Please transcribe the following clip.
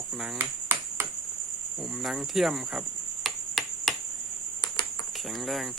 หนัง หุ้มหนังเทียมครับ แข็งแรง